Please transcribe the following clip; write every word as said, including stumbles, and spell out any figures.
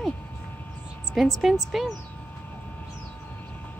Spin, spin, spin.